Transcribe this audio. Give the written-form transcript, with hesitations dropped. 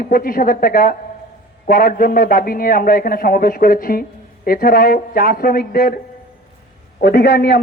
25,000 টাকা করার জন্য দাবি নিয়ে আমরা এখানে সমাবেশ করেছি। এছাড়াও চা শ্রমিকদের অধিকার নিয়ে।